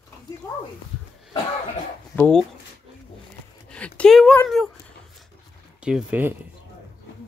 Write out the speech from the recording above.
Is it growing? Ball. Do you want your... Give it.